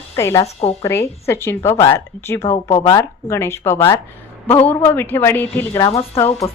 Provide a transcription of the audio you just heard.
कैलास कोकरे, सचिन पवार, जीभाऊ पवार, गणेश पवार, भौर व विठेवाडी येथील ग्रामस्थ उपस्थित.